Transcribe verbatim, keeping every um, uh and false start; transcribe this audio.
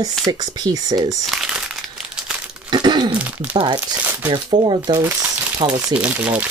Six pieces. But there are four of those policy envelopes.